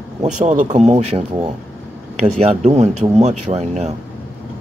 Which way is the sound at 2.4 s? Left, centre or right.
Right.